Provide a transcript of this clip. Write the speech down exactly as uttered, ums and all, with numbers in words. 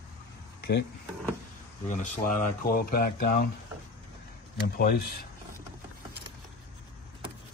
Okay, we're gonna slide our coil pack down in place.